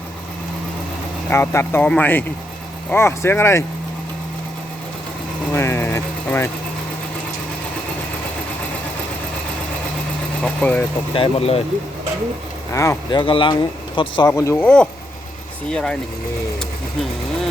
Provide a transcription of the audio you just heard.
เอาตัดต่อใหม่ อ๋อเสียงอะไร แหมทำไม เขาเปิดตกใจหมดเลย เอาเดี๋ยวกำลังทดสอบกันอยู่ โอ้ สีอะไรนี่ อื้อหื